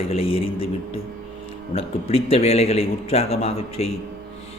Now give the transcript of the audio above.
எரிந்துவிட்டு உனக்கு பிடித்த வேலைகளை உற்சாகமாகச் செய்.